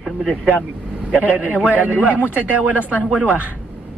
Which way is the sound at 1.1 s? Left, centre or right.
Right.